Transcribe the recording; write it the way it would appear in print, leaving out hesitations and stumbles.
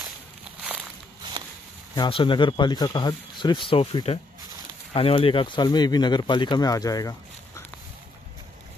यहाँ से नगर पालिका का हद सिर्फ 100 फीट है। आने वाले एक आध साल में ये भी नगर पालिका में आ जाएगा।